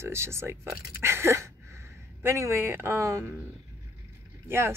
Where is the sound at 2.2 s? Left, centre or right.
Right.